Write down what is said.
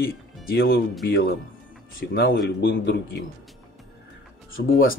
И делаю белым, сигналы любым другим. Чтобы у вас